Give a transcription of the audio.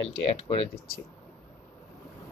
ফাইলটি অ্যাড করে দিচ্ছি।